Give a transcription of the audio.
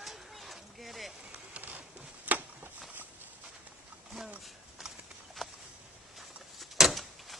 Get it. Move.